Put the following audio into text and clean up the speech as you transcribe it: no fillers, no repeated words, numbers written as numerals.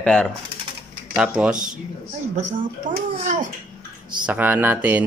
Pepper. Tapos, Ay, basa pa. Saka natin.